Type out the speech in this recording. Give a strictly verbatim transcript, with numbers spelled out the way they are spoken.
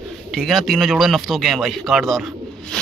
ठीक है ना। तीनों जोड़े नफ्तों के हैं भाई, काटदार।